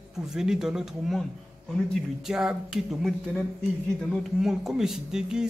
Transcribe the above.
pour venir dans notre monde. On nous dit le diable quitte le monde des ténèbres et il vient dans notre monde. Comme il se déguise.